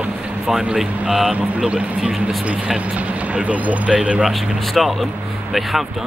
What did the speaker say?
Finally, after a little bit of confusion this weekend over what day they were actually going to start them, they have done.